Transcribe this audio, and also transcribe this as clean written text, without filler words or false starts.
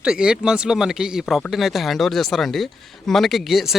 8 మంత్స్లో మనకి ఈ ప్రాపర్టీని అయితే హ్యాండ్ ఓవర్ చేస్తారండి. మనకి.